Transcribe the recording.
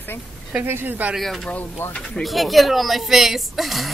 She looks like she's about to go roll a blunt. Pretty cool. Can't get it on my face.